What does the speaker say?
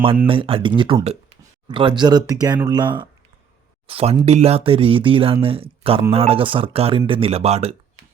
മണ്ണ് അടിഞ്ഞിട്ടുണ്ട്. ഡ്രഡ്ജർ എത്തിക്കാനുള്ള ഫണ്ടില്ലാത്ത രീതിയിലാണ് കർണാടക സർക്കാരിന്റെ നിലപാട്.